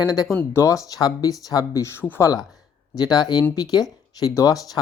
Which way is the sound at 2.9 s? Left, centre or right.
Left.